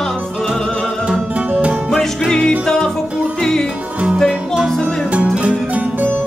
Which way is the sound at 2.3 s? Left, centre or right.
Left.